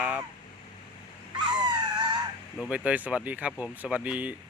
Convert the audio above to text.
บ หนูใบเตยสวัสดีครับผมสวัสดี